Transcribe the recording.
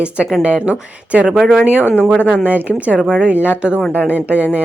ടേസ്റ്റൊക്കെ ഉണ്ടായിരുന്നു. ചെറുപഴമാണെങ്കിൽ ഒന്നും കൂടെ നന്നായിരിക്കും. ചെറുപഴം ഇല്ലാത്തത് കൊണ്ടാണ് കേട്ടോ ഞാൻ.